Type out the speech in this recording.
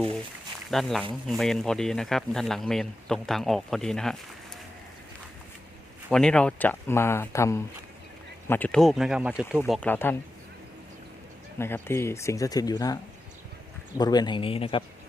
ด้านหลังเมนพอดีนะครับ ด้านหลังเมนตรงทางออกพอดีนะฮะ วันนี้เราจะมาจุดธูปนะครับ มาจุดธูปบอกกล่าวท่าน นะครับ ที่สิงสถิตอยู่ณ บริเวณแห่งนี้นะครับ